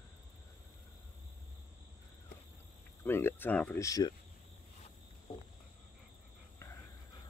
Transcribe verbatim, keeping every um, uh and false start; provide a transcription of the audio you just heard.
We ain't got time for this shit.